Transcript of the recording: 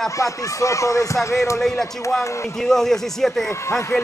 Pati Soto de zaguero, Leila Chihuán, 22-17, Ángel.